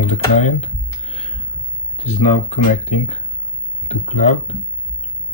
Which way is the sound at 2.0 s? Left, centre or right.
Left.